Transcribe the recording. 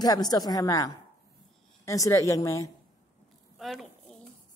Having stuff in her mouth? Answer that, young man. I don't know.